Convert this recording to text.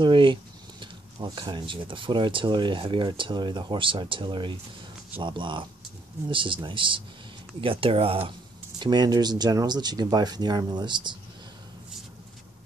All kinds. You got the foot artillery, heavy artillery, the horse artillery, blah blah. This is nice. You got their commanders and generals that you can buy from the army list.